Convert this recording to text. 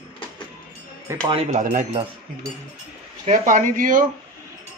फिर पानी पिला देना एक गिलास। श्रेया पानी दियो।